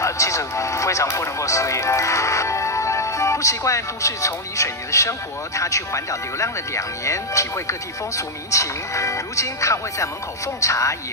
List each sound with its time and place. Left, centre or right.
0.0 s music: left
1.1 s speech: left